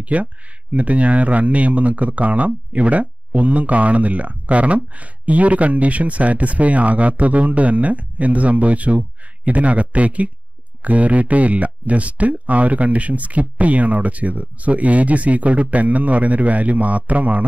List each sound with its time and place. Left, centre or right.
0.0 s speech: right